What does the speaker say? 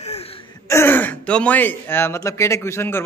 तो मैं मतलब केटा क्वेश्चन करबो।